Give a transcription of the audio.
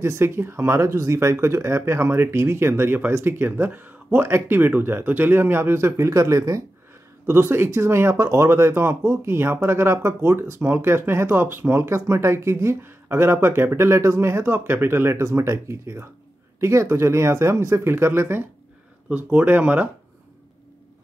जिससे कि हमारा जो ZEE5 का जो ऐप है हमारे टीवी के अंदर या फायर स्टिक के अंदर वो एक्टिवेट हो जाए। तो चलिए हम यहाँ पे उसे फिल कर लेते हैं। तो दोस्तों एक चीज़ मैं यहाँ पर और बता देता हूँ आपको कि यहाँ पर अगर आपका code small caps में है तो आप स्मॉल कैप्स में टाइप कीजिए, अगर आपका कैपिटल लेटर्स में है तो आप कैपिटल लेटर्स में टाइप कीजिएगा। ठीक है, तो चलिए यहाँ से हम इसे फिल कर लेते हैं। तो कोड है हमारा।